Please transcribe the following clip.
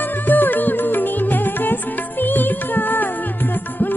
අඳුරින් එන රැස් වී කාලෙක.